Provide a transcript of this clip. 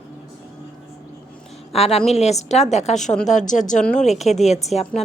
আর আমি লেসটা দেখার সৌন্দর্যের জন্য রেখে দিয়েছি। আপনারা।